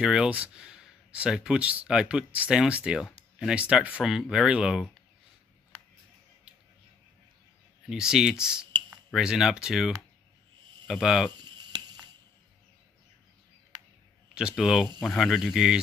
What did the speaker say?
Materials. So I put stainless steel and I start from very low, and you see it's raising up to about just below 100 degrees.